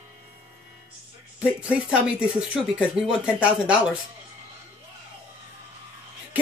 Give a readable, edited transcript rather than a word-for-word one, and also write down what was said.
Please, please tell me this is true because we won $10,000.